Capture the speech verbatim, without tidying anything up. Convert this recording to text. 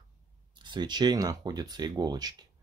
свечей находятся иголочки.